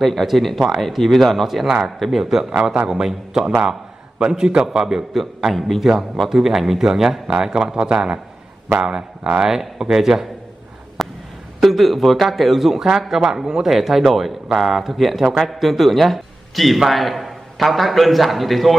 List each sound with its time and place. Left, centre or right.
0.0 s a man's voice: centre
5.1 s a man's voice: centre
11.0 s a sound: centre
11.6 s a man's voice: centre